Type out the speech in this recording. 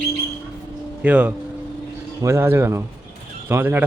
কি বসে আছো কেন? তোমার জন্য একটা।